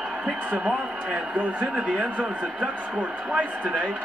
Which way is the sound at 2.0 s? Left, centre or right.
Left.